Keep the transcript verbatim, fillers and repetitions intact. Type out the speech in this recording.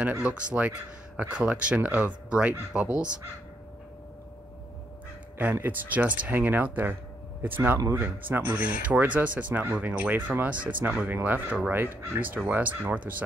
And it looks like a collection of bright bubbles. And it's just hanging out there. It's not moving. It's not moving towards us. It's not moving away from us. It's not moving left or right, east or west, north or south.